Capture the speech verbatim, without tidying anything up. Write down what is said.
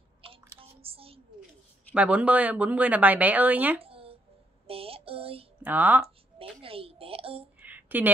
Em đang say ngủ. Bài bốn mươi, bốn mươi là bài Bé ơi nhé. Thơ, bé ơi. Đó. Bé này bé ơi. Thì nếu